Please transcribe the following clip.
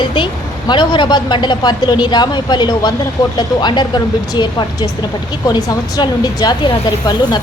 వెళ్తే మనోహరాబాద్ మండల పరిధిలోని రామాయపల్లిలో వందల కోట్లతో under ground bridge ఏర్పాటు చేస్తున్నప్పటికీ కొన్ని సంవత్సరాల నుండి జాతీయ రహదారి పనులు.